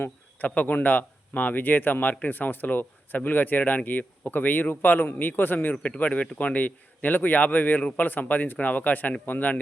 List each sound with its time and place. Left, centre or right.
0.4 s a man's voice: left